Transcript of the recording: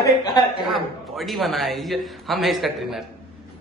क्या बॉडी बना है ये, हम है इसका ट्रेनर।